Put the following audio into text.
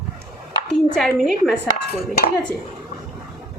3-4 minute massage করবে, ঠিক আছে?